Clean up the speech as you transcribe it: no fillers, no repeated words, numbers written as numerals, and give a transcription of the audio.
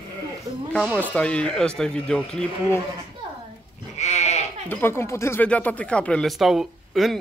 Cam ăsta e videoclipul. După cum puteți vedea, toate caprele stau în